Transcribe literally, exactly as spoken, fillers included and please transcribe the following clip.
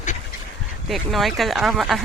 เด็กน้อยก็เอามา